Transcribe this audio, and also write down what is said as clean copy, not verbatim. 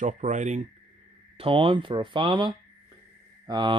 Operating time for a farmer.